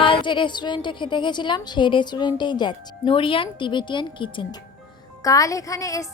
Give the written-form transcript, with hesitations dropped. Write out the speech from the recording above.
কাল যে রেস্টুরেন্টে খেতে গেছিলাম সেই রেস্টুরেন্টেই যাচ্ছি, নোরিয়ান টিবেটিয়ান কিচেন। কাল এখানে।